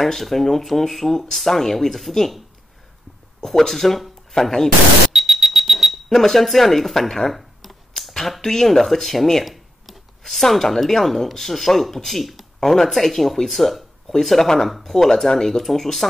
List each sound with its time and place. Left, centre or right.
0.0 s speech: centre
3.3 s speech: centre
5.1 s alarm: centre
6.0 s speech: centre
8.2 s speech: centre
14.4 s speech: centre
14.7 s speech: centre
15.2 s speech: centre